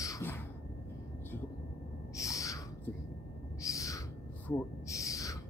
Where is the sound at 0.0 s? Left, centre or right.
Centre.